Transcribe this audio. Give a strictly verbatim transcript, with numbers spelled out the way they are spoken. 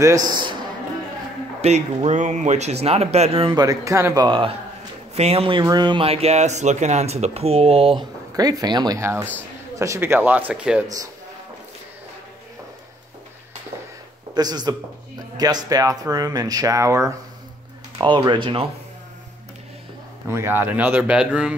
This big room, which is not a bedroom, but a kind of a family room, I guess, looking onto the pool. Great family house, especially if you got lots of kids. This is the guest bathroom and shower, all original. And we got another bedroom.